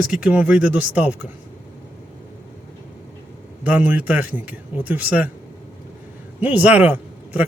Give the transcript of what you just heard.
Скільки вам вийде доставка даної техніки. От і все. Ну, зараз.